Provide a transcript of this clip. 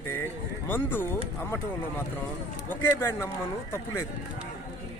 మందు అమ్మటంలో మాత్రం ఒకే బ్రాండ్ అమ్మను తప్పులేదు.